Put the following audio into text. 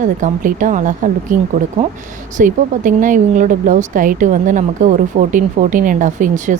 அது கம்ப்ளீட்டாக அழகாக லுக்கிங் கொடுக்கும். ஸோ இப்போ பார்த்திங்கன்னா இவங்களோட ப்ளவுஸ்க்கு ஹைட்டு வந்து நமக்கு ஒரு 14, 14.5 இன்ச்சஸ்.